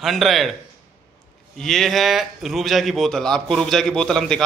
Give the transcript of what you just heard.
100। ये है रूह अफ़ज़ा की बोतल। आपको रूह अफ़ज़ा की बोतल हम दिखा।